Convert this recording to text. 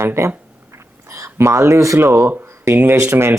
అంటే మాల్దీవ్స్లో ఇన్వెస్ట్మెంట్స్.